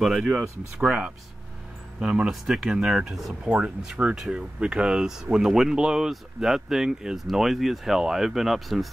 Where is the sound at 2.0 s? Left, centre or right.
Centre.